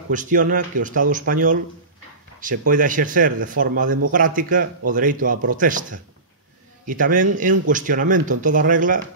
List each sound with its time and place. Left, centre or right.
0.1 s speech: right
5.3 s speech: right
5.6 s speech: right
6.9 s speech: right